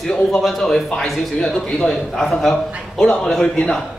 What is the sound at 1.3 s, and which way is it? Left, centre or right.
Speech, centre.